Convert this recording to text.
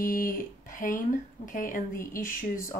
The pain, okay, and the issues